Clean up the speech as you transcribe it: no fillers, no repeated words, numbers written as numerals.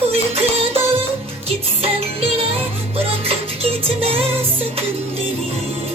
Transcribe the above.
Uykuya dalıp gitsem bile bırakıp gitme sakın beni.